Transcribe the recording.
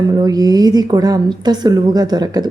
ఏది కూడా అంత సులువుగా దొరకదు.